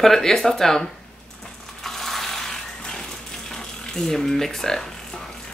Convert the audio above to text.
Put your stuff down. And you mix it.